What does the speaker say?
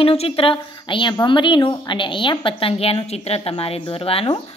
ચિત્ર, અહીંયા ભમરીનું અને અહીંયા પતંગિયાનું ચિત્ર તમારે દોરવાનું.